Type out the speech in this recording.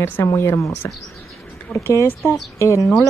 Muy hermosa. Porque esta no le